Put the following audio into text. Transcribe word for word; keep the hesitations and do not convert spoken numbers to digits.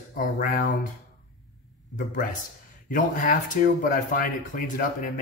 Around the breast. You don't have to, but I find it cleans it up and it